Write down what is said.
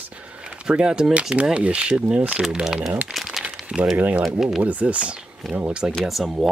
Forgot to mention that, you should know so by now. But if you're thinking like, whoa, what is this? You know, it looks like you got some